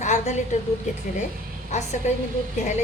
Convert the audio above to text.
अर्धा लिटर दूध घेतलेलं आहे. आज सकाळी मी दूध घ्यायला.